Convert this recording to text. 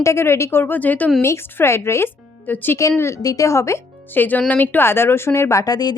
এটাকে রেডি করব, যেহেতু mixed fried rice তো চিকেন দিতে হবে, সেই জন্য আমি একটু আদা রসুনের বাটা দিয়ে।